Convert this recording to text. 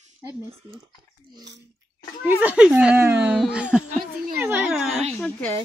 I've missed you. He's like, I haven't seen you in a long time. Okay.